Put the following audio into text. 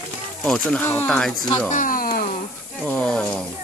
哦，真的好大一只哦！哦。